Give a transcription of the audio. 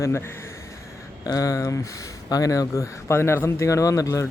തന്നെ. അങ്ങനെ നമുക്ക് 16 സംതിങ്ങാണ് വന്നിട്ടുള്ളത്.